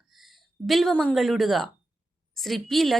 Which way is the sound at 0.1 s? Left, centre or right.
Centre.